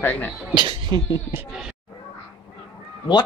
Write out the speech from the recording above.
Pregnant. What?